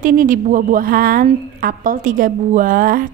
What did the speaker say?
Ini di buah-buahan, apel 3 buah.